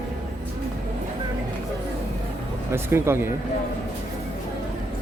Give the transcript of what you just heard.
아이스크림 가게.